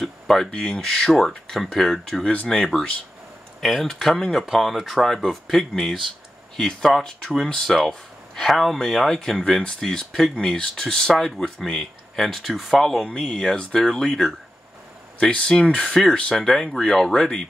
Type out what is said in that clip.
by being short compared to his neighbors. And coming upon a tribe of pygmies, he thought to himself, "How may I convince these pygmies to side with me and to follow me as their leader?" They seemed fierce and angry already.